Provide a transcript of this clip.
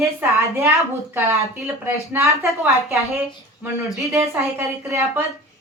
हे साध्या भूतकाळातील प्रश्नार्थक वाक्य आहे, म्हणून डीड हे सहाय्यकारी क्रियापद.